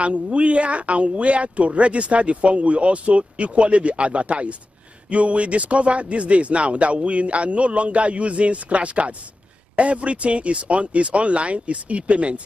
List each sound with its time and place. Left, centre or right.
0.0 s speech: right